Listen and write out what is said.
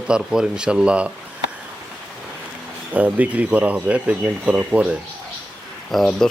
তারপর ইনশাল্লাহ বিক্রি করা হবে প্রেগনেন্ট করার পরে। আর।